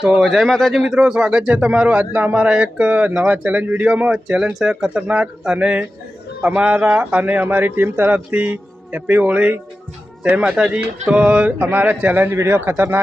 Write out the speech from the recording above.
તો જય માતાજી મિત્રો, સ્વાગત છે તમારું આજના અમારા એક નવા ચેલેન્જ વિડીયોમાં. ચેલેન્જ છે ખતરનાક અને અમારા અને અમારી ટીમ તરફથી હેપી હોળી, જય માતાજી. તો અમારા ચેલેન્જ વિડીયો ખતરનાક.